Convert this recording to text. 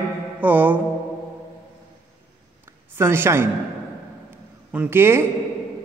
Of sunshine, उनके।